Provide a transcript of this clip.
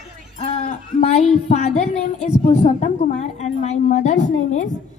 My father name is Purushottam Kumar and my mother's name is